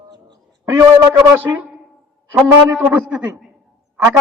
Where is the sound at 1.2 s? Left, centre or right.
Right.